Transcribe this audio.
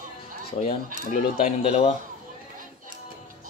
So ayan, maglo-load tayo ng dalawa.